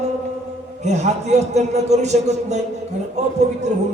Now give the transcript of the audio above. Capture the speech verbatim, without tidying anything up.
हे हाती असताना करू शकत नाही, कारण अपवित्र होऊन.